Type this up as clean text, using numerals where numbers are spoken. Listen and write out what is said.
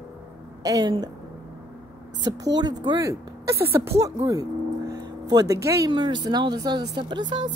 and supportive group. It's a support group for the gamers and all this other stuff, but it's also